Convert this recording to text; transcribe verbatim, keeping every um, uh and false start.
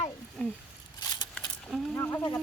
อืม น้องเอาใส่กระ